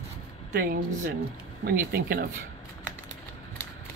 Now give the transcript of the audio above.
things and when you're thinking of.